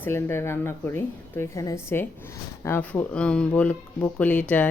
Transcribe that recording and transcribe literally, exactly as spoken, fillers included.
Cylinder রান্না করি। তো এখানে হচ্ছে ব্রোকলিটা।